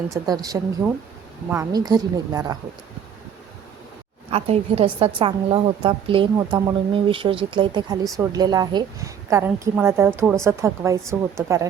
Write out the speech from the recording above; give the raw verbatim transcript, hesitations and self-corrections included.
त्यांचं दर्शन घेऊन मग आम्ही घरी निघणार आहोत. आता इथे रस्ता चांगला होता, प्लेन होता, म्हणून मी विश्वजितला इथे खाली सोडलेला आहे, कारण की मला त्याला थोडंसं थकवायचं होतं, कारण.